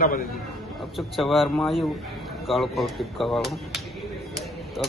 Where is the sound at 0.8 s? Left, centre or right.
Centre.